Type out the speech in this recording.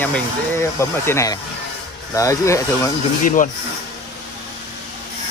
Em mình sẽ bấm vào trên này này. Đấy, giữ hệ thống giống zin luôn.